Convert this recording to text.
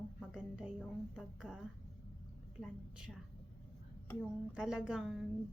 Maganda yung pagka-plantsa. Yung talagang